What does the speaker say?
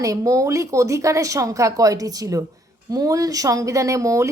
মৌলিক অধিকারের সংখ্যা কয়টি ছিল? মূল সংবিধানে মৌলিক।